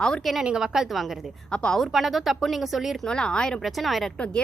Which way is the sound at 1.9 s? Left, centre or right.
Centre.